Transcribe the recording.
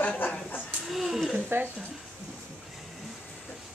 Confession.